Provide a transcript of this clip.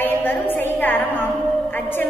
பயன் வரும் செய்க அறமாம் அச்சம்.